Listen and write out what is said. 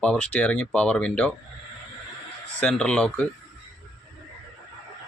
Power steering, power window, central lock.